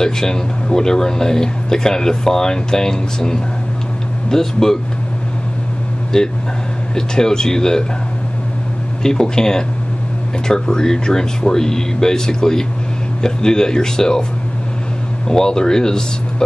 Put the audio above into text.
Section or whatever, and they kind of define things. And this book, it tells you that people can't interpret your dreams for you. You basically have to do that yourself. And while there is